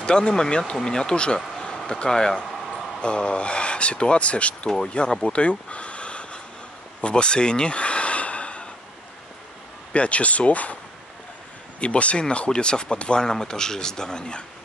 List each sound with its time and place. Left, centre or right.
0.0 s speech: left
5.2 s a sound: left
9.9 s speech: left
11.8 s speech: left